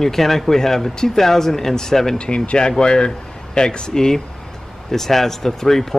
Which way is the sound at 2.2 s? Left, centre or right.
Left.